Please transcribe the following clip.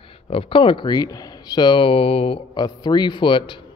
of concrete. So a 3-foot.